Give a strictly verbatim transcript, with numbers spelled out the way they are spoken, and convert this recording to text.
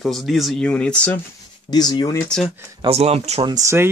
Because these units, this unit has Lamptron.